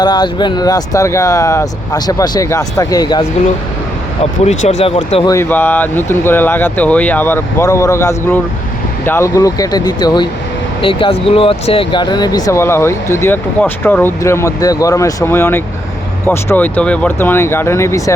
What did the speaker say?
যারা আসবেন, রাস্তার গাছ আশেপাশে গাছ থাকে, এই গাছগুলো পরিচর্যা করতে হয় বা নতুন করে লাগাতে হয়, আবার বড় বড় গাছগুলোর ডালগুলো কেটে দিতে হয়। এই কাজগুলো হচ্ছে গার্ডেনের বিষয় বলা হয়। যদিও একটু কষ্ট, রৌদ্রের মধ্যে গরমের সময় অনেক কষ্ট হয়, তবে বর্তমানে গার্ডেনের বিষয়।